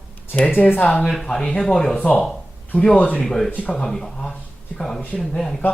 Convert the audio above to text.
제재사항을 발의해버려서 두려워지는 거예요. 치과 가기가. 아, 치과 가기 싫은데 하니까.